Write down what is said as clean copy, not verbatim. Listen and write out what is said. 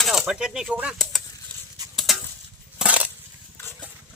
ફટે જ નહીં છોકરા.